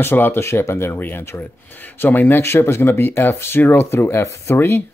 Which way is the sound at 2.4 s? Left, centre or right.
Left.